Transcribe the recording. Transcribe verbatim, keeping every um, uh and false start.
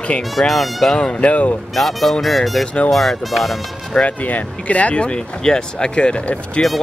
King, brown, bone. No, not boner. There's no R at the bottom or at the end. You could add one. Excuse Me. Yes, I could. If do you have a